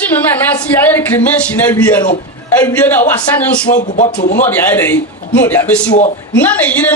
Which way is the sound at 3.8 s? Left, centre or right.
Left.